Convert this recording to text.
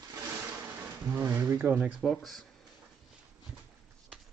All right, here we go, next box.